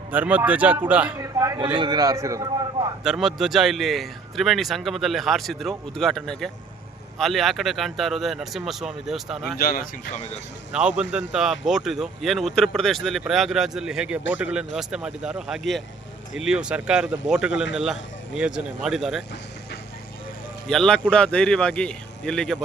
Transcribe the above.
ಧರ್ಮಧ್ವಜ ಕೂಡ ಮೊದಲನೇ ದಿನ ಆರಿಸಿರೋದು. ಧರ್ಮಧ್ವಜ ಇಲ್ಲಿ ತ್ರಿವೇಣಿ ಸಂಗಮದಲ್ಲಿ ಹಾರಿಸಿದ್ರು ಉದ್ಘಾಟನೆಗೆ. ಅಲ್ಲಿ ಆ ಕಡೆ ಕಾಣ್ತಾ ಇರೋದೇ ನರಸಿಂಹಸ್ವಾಮಿ ದೇವಸ್ಥಾನ. ಗುಂಜಾ ನರಸಿಂಹಸ್ವಾಮಿ ದೇವಸ್ಥಾನ. ನಾವು ಬಂದಂಥ ಬೋಟ್ ಇದು. ಏನು ಉತ್ತರ ಪ್ರದೇಶದಲ್ಲಿ ಪ್ರಯಾಗರಾಜದಲ್ಲಿ ಹೇಗೆ ಬೋಟ್ಗಳನ್ನು ವ್ಯವಸ್ಥೆ ಮಾಡಿದಾರೋ ಹಾಗೆಯೇ ಇಲ್ಲಿಯೂ ಸರ್ಕಾರದ ಬೋಟ್ಗಳನ್ನೆಲ್ಲ ನಿಯೋಜನೆ ಮಾಡಿದ್ದಾರೆ. ಎಲ್ಲ ಕೂಡ ಧೈರ್ಯವಾಗಿ ಇಲ್ಲಿಗೆ.